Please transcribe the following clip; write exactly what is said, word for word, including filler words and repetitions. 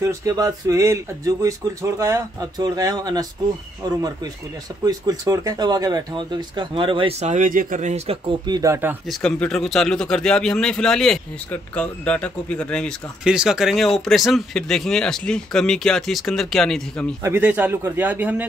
फिर उसके बाद सुहेल अज्जू को स्कूल छोड़ के आया, अब छोड़ के आया हूँ अनस को और उमर को स्कूल, या सबको स्कूल छोड़ के तब आके बैठा हूँ। तो इसका हमारे भाई साहब जी कर रहे हैं इसका कॉपी डाटा, जिस कंप्यूटर को चालू तो कर दिया अभी हमने फिलहाल, ये इसका डाटा कॉपी कर रहे हैं इसका। फिर इसका करेंगे ऑपरेशन, फिर देखेंगे असली कमी क्या थी इसके अंदर, क्या नहीं थी कमी। अभी तो चालू कर दिया अभी हमने।